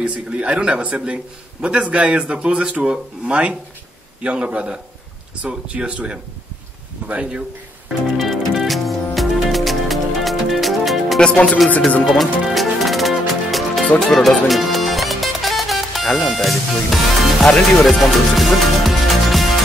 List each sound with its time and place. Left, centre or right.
0.0 s a man's voice: centre
8.2 s music: centre
11.1 s music: centre
12.0 s music: centre
17.4 s speech: centre
18.4 s music: centre